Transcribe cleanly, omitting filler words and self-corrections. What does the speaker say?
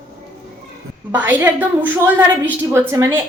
বাইরে একদম মুষলধারে বৃষ্টি পড়ছে, মানে।